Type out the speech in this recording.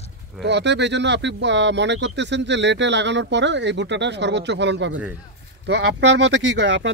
তো অতএব এই জন্য আপনি মনে করতেছেন যে লেটে লাগানোর পরে এই ভুট্টাটা সর্বোচ্চ ফলন পাবেন। তো আপনার মতে কি কয়? আপনার?